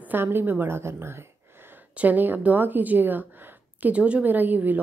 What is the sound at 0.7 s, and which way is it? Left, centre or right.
Speech, right.